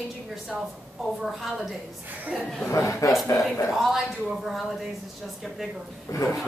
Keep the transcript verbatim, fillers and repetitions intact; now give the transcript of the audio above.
Changing yourself over holidays. Makes me think that all I do over holidays is just get bigger.